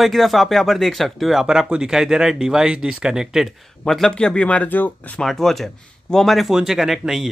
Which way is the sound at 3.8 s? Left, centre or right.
Centre.